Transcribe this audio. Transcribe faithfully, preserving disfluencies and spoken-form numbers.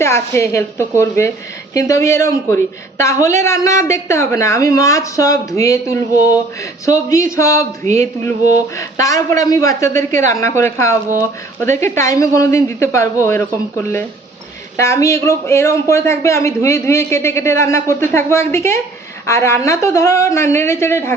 আছে, হেল্প তো করবে, কিন্তু আমি এরম করি, তাহলে রান্না আর দেখতে হবে না। আমি মাছ সব ধুয়ে তুলবো, সবজি সব ধুয়ে তুলবো, তারপরে আমি বাচ্চাদেরকে রান্না করে খাওয়াবো। ওদেরকে টাইমে কোনো দিন দিতে পারবো এরকম করলে? তা আমি এগুলো এরকম পড়ে থাকবে, আমি ধুয়ে ধুয়ে কেটে কেটে রান্না করতে থাকবো একদিকে, আর রান্না তো ধরো না নেড়ে চেড়ে ঢাকা।